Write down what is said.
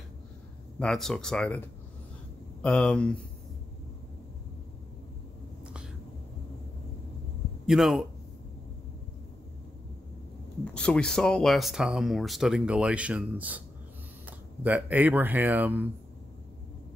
Not so excited. So we saw last time when we were studying Galatians that Abraham